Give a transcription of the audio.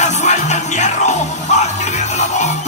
Suelta el fierro, aquí viene la bomba.